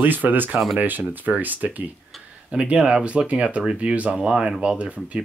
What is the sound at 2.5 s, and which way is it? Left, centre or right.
Speech, right.